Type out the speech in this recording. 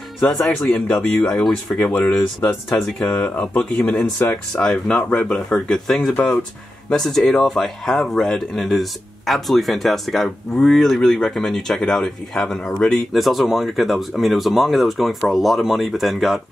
So that's actually MW. I always forget what it is. That's Tezuka, A Book of Human Insects. I have not read, but I've heard good things about. Message Adolf, I have read, and it is absolutely fantastic. I really, really recommend you check it out if you haven't already. There's also a mangaka that was, I mean, it was a manga that was going for a lot of money, but then got